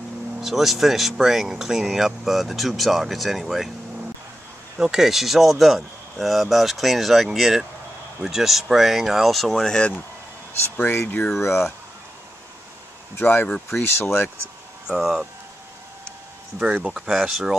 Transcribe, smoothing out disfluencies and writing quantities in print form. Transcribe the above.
So let's finish spraying and cleaning up the tube sockets anyway. Okay, she's all done. About as clean as I can get it with just spraying. I also went ahead and sprayed your driver preselect variable capacitor.